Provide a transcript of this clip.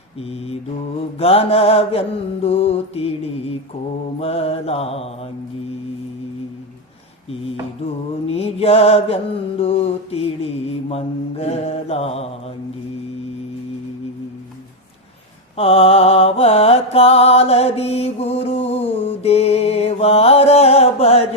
ಇದು ಘನವೆಂದು ತಿಳಿ ಕೋಮಲಾಂಗಿ, ಇದು ನಿಜವೆಂದು ತಿಳಿ ಮಂಗಲಾಂಗಿ. ಆವ ಕಾಲದಿ ಗುರು ದೇವರ ಭಜ.